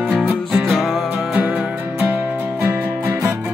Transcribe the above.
Start.